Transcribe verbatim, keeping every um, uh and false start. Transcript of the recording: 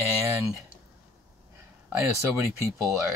And I know so many people are.